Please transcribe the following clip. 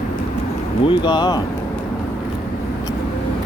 오이가.